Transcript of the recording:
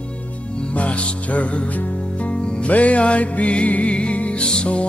Master, may I be so.